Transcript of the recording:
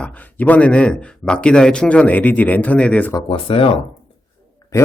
이번에는 마키다의 충전 LED 랜턴에 대해서 갖고 왔어요.